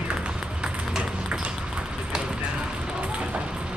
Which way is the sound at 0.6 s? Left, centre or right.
Right.